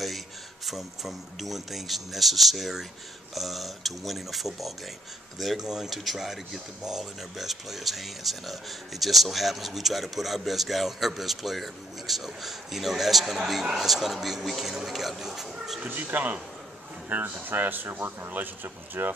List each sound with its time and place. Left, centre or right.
0.7 s speech: centre
15.9 s speech: right